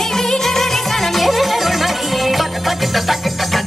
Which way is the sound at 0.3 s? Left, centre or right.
Centre.